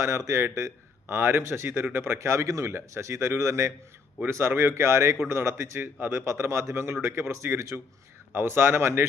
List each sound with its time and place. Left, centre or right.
0.0 s speech: right
1.0 s speech: right
6.2 s speech: right